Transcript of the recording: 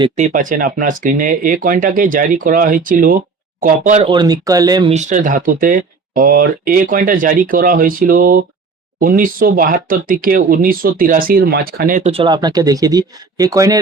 দেখতেই পাচ্ছেন আপনার স্ক্রিনে এই কয়েনটাকে জারি করা হয়েছিল কপার ও নিকেলের মিশ্র ধাতুতে। আর এই কয়েনটা জারি করা হয়েছিল 1972 থেকে 1983-র মাঝখানে। তো চলো আপনাকে দেখিয়ে দিই এই কয়েনের।